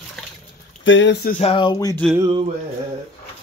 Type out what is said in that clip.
This is how we do it.